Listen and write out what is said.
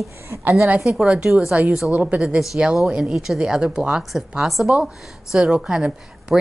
And then I think what I'll do is I'll use a little bit of this yellow in each of the other blocks if possible, so it'll kind of bring